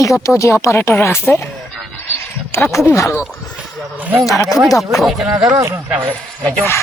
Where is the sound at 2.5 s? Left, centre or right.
Left.